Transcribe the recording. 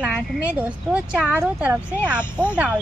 Plant में दोस्तों चारों तरफ से आपको डाल।